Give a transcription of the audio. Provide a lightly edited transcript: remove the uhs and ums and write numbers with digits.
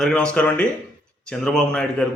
అందరికీ నమస్కారం అండి. చంద్రబాబు నాయుడు గారి.